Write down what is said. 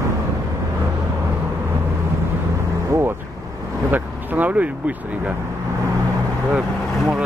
Вот. Я так остановлюсь быстренько. Можно.